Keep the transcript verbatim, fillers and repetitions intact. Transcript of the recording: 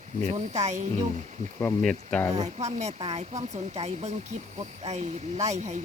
เมต สนใจอยู่ อืมมีความเมตตา เอ่อความเมตตาความสนใจเบิ่งคลิปกดไอ้ไล่ให้